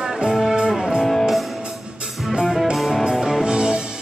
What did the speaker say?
(no speech)